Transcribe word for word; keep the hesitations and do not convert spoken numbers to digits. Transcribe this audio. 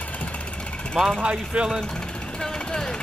Mom, how you feeling? Feeling good.